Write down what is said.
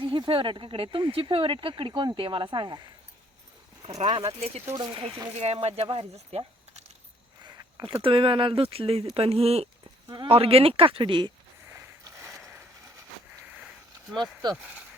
ही favourite ककडी आहे. तुमची favourite ककडी कोणती आहे मला सांगा. रानातल्याची तोडून खायची म्हणजे काय मज्जा भारीच असते हा. आता तुम्ही म्हणाल धुतली, पण ही ऑर्गेनिक काकडी आहे. मस्त.